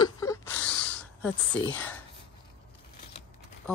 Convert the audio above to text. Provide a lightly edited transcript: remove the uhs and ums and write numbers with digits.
Let's see.